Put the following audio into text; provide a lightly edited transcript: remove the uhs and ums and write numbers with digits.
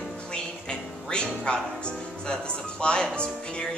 Clean, and green products so that the supply of a superior